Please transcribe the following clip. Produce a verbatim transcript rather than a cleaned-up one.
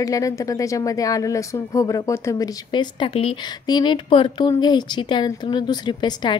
पडल्यानंतर त्याच्यामध्ये आलं, लसूण, खोबरं, कोथिंबीरची पेस्ट टाकली, ती नीट परतून घ्यायची. त्यानंतर दुसरी पेस्ट ॲड.